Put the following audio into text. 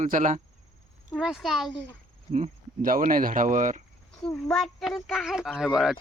चला. बसायला. हं? जाऊ नाही झाडावर. बॉटल काय? आहे बाळा.